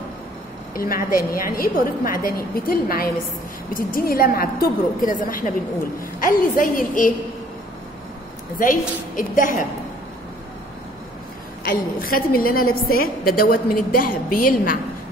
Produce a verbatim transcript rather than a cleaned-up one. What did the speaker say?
المعدني. يعني إيه بريق معدني؟ بتلمع يا مس، بتديني لمعة، بتبرق كده زي ما إحنا بنقول. قال لي زي الايه؟ زي الذهب. قال لي الخاتم اللي أنا لابساه ده دوت من الذهب بيلمع.